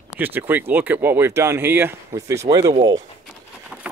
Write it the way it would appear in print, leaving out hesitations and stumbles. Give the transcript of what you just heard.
Just a quick look at what we've done here with this weather wall.